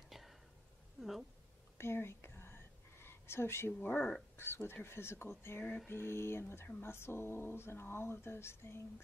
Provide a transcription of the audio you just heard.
No. Very good. So if she works with her physical therapy and with her muscles and all of those things,